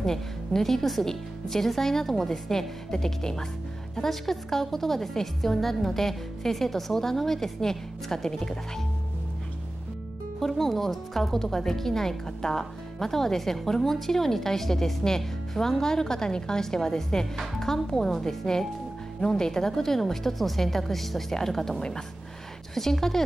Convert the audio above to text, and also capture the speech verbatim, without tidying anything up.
ね、塗り薬、ジェル剤などもですね出てきています。正しく使うことがですね必要になるので、先生と相談の上ですね使ってみてください。ホルモンを使うことができない方、またはですねホルモン治療に対してですね不安がある方に関してはですね、漢方のですね飲んでいただくというのも一つの選択肢としてあるかと思います。婦人科では